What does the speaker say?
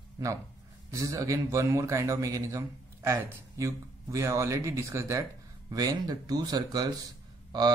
Now this is again one more kind of mechanism, as we have already discussed that when the two circles